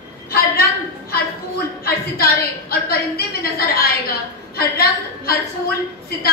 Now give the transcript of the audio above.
हर रंग, हर फूल, हर सितारे और परिंदे में नजर आएगा। हर रंग, हर फूल, सितारे।